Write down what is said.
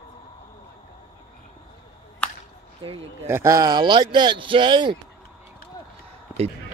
There you go. I like that, Shane.